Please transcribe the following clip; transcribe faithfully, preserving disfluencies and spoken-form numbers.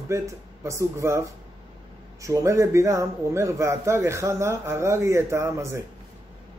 כ"ב פסוק ו', שהוא אומר לבלעם, הוא אומר, ועתה לכה נא הרע לי את העם הזה.